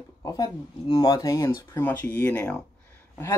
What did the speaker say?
I've had my Teins for pretty much a year now. I had